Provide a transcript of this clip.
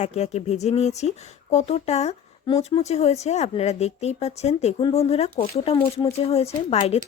একে একে ভেজে নিয়েছি। কতটা মুচমুচে হয়েছে আপনারা দেখতেই পাচ্ছেন। দেখুন বন্ধুরা, কতটা মুচমুচে হয়েছে। বাইরের।